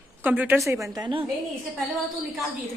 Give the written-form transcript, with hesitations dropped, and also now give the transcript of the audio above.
Computer से ही बनता है ना? नहीं, इससे पहले वाला तो निकाल दिए थे।